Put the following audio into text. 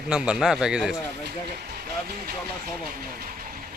এক নাম্বার না প্যাকেজের? গাভি গলা সব আছে ভাই।